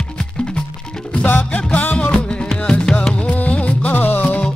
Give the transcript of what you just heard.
Sàkẹ́ Kámọ́rù mi Àṣàmú ńkọ́.